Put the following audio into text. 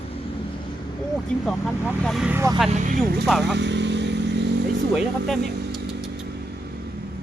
โอ้กินสองคันพร้อมกันไม่รู้ว่าคันนั้นจะอยู่หรือเปล่าครับ สวยๆนะครับแต้มนี้